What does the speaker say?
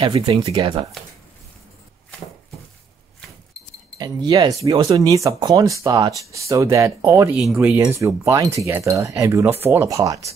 Everything together. And yes, we also need some cornstarch so that all the ingredients will bind together and will not fall apart.